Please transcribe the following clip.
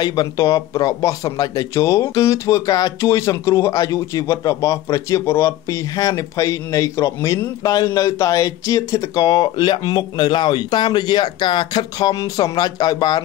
បន្ទាប់របស់សម្ដេចតេជោ គឺធ្វើការជួយសង្គ្រោះអាយុជីវិតរបស់ប្រជាពលរដ្ឋពីហានិភ័យនៃគ្រាប់មីនដែលនៅតែជាឃាតករលាក់មុខនៅឡើយ តាមរយៈការខិតខំសម្រេចឲ្យបាន។